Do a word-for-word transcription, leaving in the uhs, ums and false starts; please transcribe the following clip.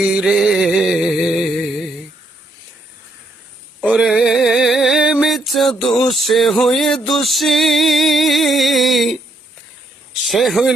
রে। ওরে মিছা দোষে হয়ে দোষী সে হইল।